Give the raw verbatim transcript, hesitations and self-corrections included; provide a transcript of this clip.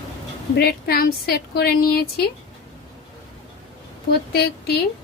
Bread crumbs set করে নিয়েছি। প্রত্যেকটি।